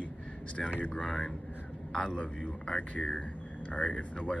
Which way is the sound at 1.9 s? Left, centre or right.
Left.